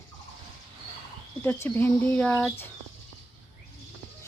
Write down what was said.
এটা হচ্ছে ভেন্ডি গাছ।